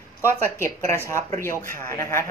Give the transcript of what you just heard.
ก็จะเก็บกระชับเรียวขานะคะ